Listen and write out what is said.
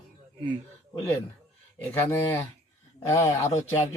বুঝলেন, এখানে হ্যাঁ আরও চারজন।